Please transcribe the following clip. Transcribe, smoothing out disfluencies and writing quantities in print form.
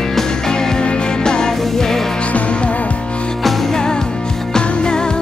Anybody else? Oh no, oh no, oh no.